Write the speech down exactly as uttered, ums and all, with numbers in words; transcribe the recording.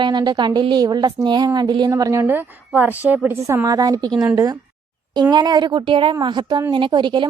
പറയുന്നുണ്ട്, കണ്ടില്ലേ ഇവളുടെ സ്നേഹം കണ്ടില്ലേ എന്ന് പറഞ്ഞുകൊണ്ട് വർഷയെ പിടിച്ച് സമാധാനിപ്പിക്കുന്നുണ്ട്. ഇങ്ങനെ ഒരു കുട്ടിയുടെ മഹത്വം നിനക്കൊരിക്കലും.